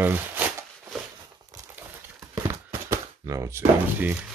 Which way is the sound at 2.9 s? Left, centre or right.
Right.